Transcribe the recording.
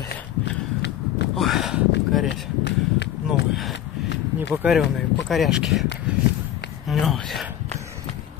Ой, покорять новые, непокоренные покоряшки. Вот.